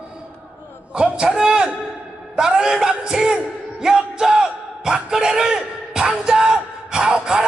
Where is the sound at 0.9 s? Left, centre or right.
Centre.